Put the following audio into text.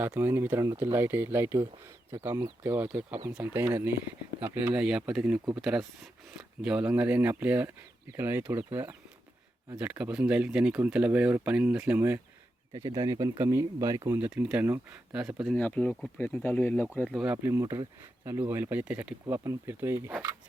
हातामध्ये मित्रांनो ते लाईट आहे, लाईटचं काम केव्हा होतं आपण सांगता येणार नाही. तर आपल्याला या पद्धतीने खूप त्रास घ्यावा लागणार आहे आणि आपल्या पिकालाही थोडंसं झटका बसून जाईल, जेणेकरून त्याला वेळेवर पाणी नसल्यामुळे त्याचे दाणे पण कमी बारीक होऊन जातील मित्रांनो. तर अशा पद्धतीने आपल्याला खूप प्रयत्न चालू आहे, लवकरात लवकर आपली मोटर चालू व्हायला पाहिजे, त्यासाठी खूप आपण फिरतो आहे.